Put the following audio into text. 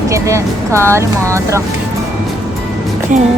എന്റെ കാല് മാത്രം.